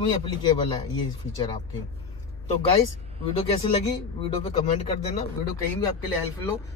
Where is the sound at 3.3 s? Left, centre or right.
Centre.